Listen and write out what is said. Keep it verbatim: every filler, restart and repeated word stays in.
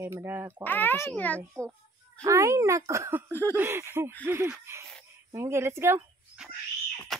Kay madako ako si Inday. Nako. Ay, nako. Okay, let's go.